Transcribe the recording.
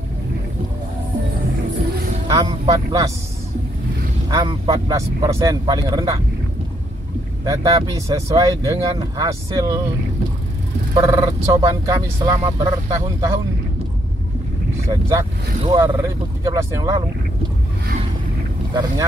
14% paling rendah. Tetapi sesuai dengan hasil percobaan kami selama bertahun-tahun sejak 2013 yang lalu, ternyata.